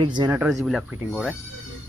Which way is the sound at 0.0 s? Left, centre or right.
Centre.